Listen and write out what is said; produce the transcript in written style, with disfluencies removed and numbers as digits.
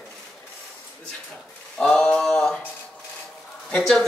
100점.